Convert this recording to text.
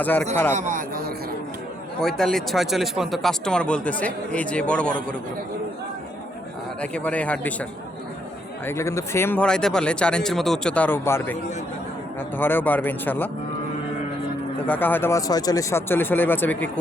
বাজার খারাপ, 45-46 পর্যন্ত কাস্টমার বলতেছে এই যে বড় বড় গরুগুলো, আর একেবারে হাড্ডিসার। আর এগুলো কিন্তু ফ্রেম ভরাইতে পারলে 4 ইঞ্চির মতো উচ্চতা আরও বাড়বে, আর ধরেও বাড়বে ইনশাল্লাহ। তো কাকা হয়তো বা 46-47 হলেই বেচা বিক্রি।